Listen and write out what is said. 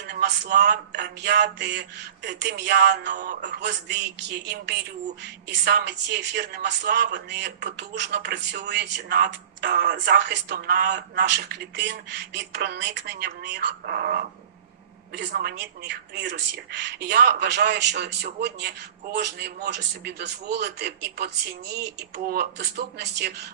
Масла м'яти, тим'яну, гвоздики, імбірю. І саме ці ефірні масла, вони потужно працюють над захистом наших клітин від проникнення в них різноманітних вірусів. І я вважаю, що сьогодні кожен може собі дозволити і по ціні, і по доступності.